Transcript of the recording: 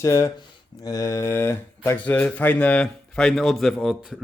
Także fajny odzew od